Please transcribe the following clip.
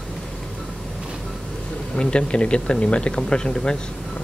Meantime, can you get the pneumatic compression device?